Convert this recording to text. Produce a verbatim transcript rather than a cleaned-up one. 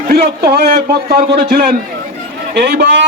বিরক্ত হয়ে প্রত্যাহার করেছিলেন। এইবার।